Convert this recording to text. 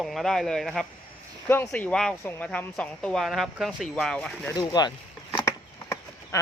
ส่งมาได้เลยนะครับ เครื่อง4วาล์วส่งมาทำ2ตัวนะครับ เครื่อง4วาล์วอ่ะเดี๋ยวดูก่อน